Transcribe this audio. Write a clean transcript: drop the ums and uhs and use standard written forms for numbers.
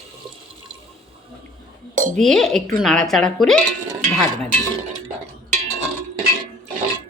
দিয়ে একটু নাড়াচাড়া করে ঢাকনা দিয়ে।